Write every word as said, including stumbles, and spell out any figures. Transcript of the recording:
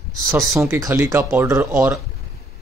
सरसों की खली का पाउडर और।